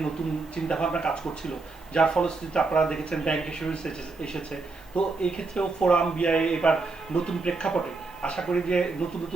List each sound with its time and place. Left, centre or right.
0.5 s a man's voice: left